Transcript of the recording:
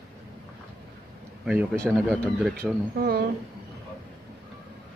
Ayo kay siya naghatag direksyon, no? Oo.